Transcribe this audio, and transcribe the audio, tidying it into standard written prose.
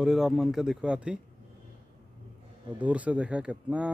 आप मन के देखो आथी और दूर से देखा कितना।